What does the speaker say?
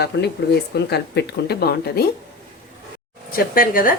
కాకుండా ఇప్పుడు వేసుకొని కలిపి పెట్టుకుంటే బాగుంటుంది. చెప్పాను కదా.